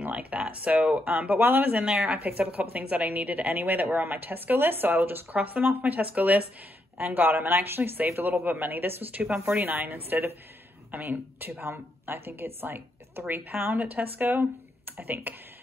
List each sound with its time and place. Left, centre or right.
0.0 s a woman's voice: right